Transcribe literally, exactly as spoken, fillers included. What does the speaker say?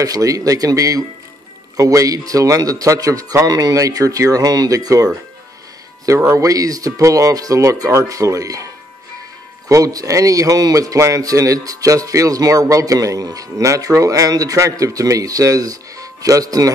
Especially, they can be a way to lend a touch of calming nature to your home decor. There are ways to pull off the look artfully. Quote, any home with plants in it just feels more welcoming, natural, and attractive to me, says Justin.